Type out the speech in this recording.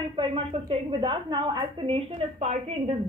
Thanks very much for staying with us. Now, as the nation is fighting this